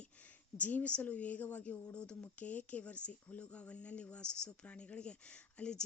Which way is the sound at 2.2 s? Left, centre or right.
Left.